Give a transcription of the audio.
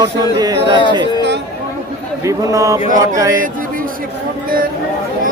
সমর্থন দিয়ে যাচ্ছে বিভিন্ন পর্যায়ে। শিক্ষকদের।